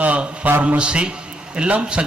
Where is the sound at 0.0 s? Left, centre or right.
Right.